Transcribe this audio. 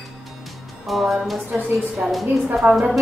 और mustard seeds डालेंगे। इसका पाउडर भी।